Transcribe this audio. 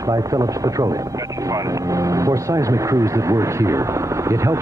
By Phillips Petroleum. For seismic crews that work here, it helps.